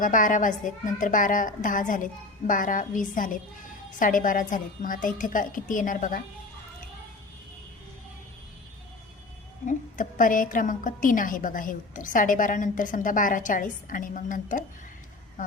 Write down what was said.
12 वाजलेत, नंतर 12:10 झालेत, 12:20 झालेत, 12:30 झालेत. मग आता इथे काय किती येणार बघा. तर पर्याय क्रमांक 3 आहे बघा हे उत्तर. 12:30 नंतर समजा 12:40 आणि मग नंतर.